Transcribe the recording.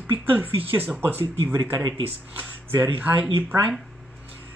Typical features of constrictive pericarditis: very high E prime,